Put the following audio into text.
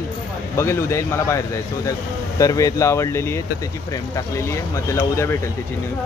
बघेल उद्या येईल, मला बाहेर जायचं उद्या. तर वेदला आवडलेली आहे, तर त्याची फ्रेम टाकलेली आहे, मग त्याला उद्या भेटेल त्याची.